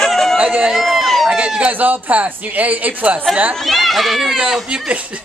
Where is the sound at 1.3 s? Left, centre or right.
Right.